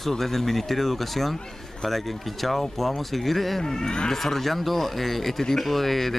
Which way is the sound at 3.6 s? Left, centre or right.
Centre.